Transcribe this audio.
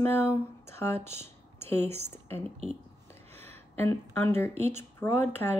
Smell, touch, taste, and eat. And under each broad category,